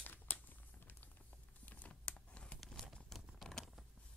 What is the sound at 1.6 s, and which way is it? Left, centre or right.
Computer keyboard, left.